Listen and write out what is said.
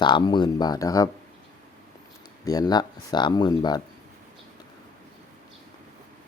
30,000 บาทนะครับ เหรียญละ 30,000 บาท